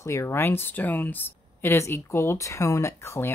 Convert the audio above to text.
Clear rhinestones. It is a Goldtone clear